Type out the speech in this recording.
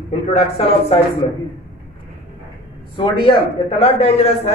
Introduction of science में। Sodium इतना dangerous है।